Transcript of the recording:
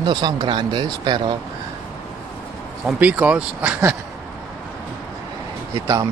No son grandes, pero son picos. Y